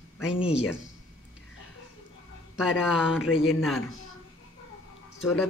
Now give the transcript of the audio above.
Vainilla. Para rellenar. Solamente.